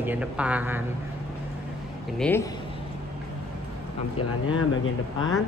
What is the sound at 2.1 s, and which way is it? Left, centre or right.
Speech, centre.